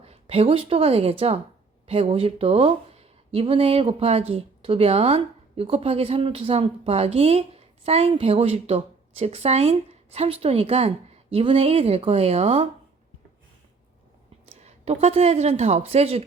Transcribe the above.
150도가 되겠죠? 150도 2분의 1 곱하기 두변 6 곱하기 3 루트 3 곱하기 사인 150도, 즉 사인 30도니까 2분의 1이 될 거예요. 똑같은 애들은 다 없애줄게요.